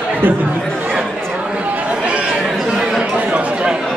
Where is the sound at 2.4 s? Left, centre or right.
Centre.